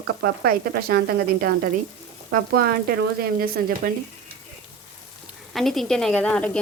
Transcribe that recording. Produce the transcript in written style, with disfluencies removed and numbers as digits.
ఒక పప్పు అయితే ప్రశాంతంగా తింటూ ఉంటుంది. పప్పు అంటే రోజు ఏం చేస్తాం చెప్పండి, అన్నీ తింటేనే కదా ఆరోగ్యం.